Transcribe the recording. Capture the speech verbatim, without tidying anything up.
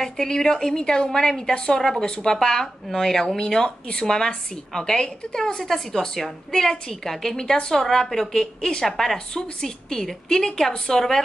Este libro es mitad humana y mitad zorra porque su papá no era gumino y su mamá sí, ¿ok? Entonces tenemos esta situación de la chica que es mitad zorra, pero que ella para subsistir tiene que absorber.